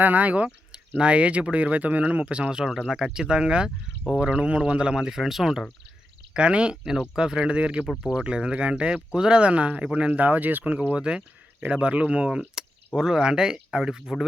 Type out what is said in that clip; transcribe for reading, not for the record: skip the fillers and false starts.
ఇగో నా ఏజ్ ఇప్పుడు 29 నుండి 30 సంవత్సరాలు ఉంటుంది. నాకు ఖచ్చితంగా ఓ 200-300 మంది ఫ్రెండ్స్ ఉంటారు. కానీ నేను ఒక్క ఫ్రెండ్ దగ్గరికి ఇప్పుడు పోవట్లేదు, ఎందుకంటే కుదరదన్న. ఇప్పుడు నేను దావా చేసుకుని పోతే ఇక్కడ బర్రెలు ఒర్లు అంటే అవి ఫుడ్.